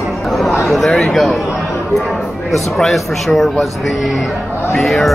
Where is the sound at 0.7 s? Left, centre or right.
Centre.